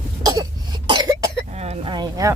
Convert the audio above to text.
ไอแล้ว